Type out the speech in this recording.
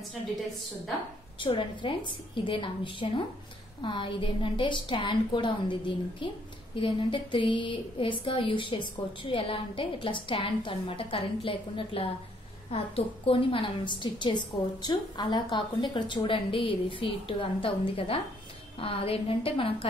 Details చూద్దాం. చూడండి friends, ఇదే నా మిషన్. ఇదేంటంటే స్టాండ్ కూడా ఉంది దీనికి. ఇదేంటంటే 3 వేస్గా యూజ్ చేసుకోవచ్చు. ఎలా అంటే ఇట్లా స్టాండ్ అనమాట, కరెంట్ లేకుండా ఇట్లా తొక్కుని మనం స్టిచ్ చేసుకోవచ్చు. అలా కాకుండా ఇక్కడ చూడండి, ఇది ఫీట్ అంతా ఉంది కదా. అదేంటంటే మనం